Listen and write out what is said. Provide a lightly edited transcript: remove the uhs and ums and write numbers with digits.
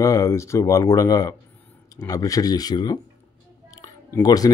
ఇస్తూ వాళ్ళు కూడా అప్రిషియేట్ చేసారు. ఇంకోటి.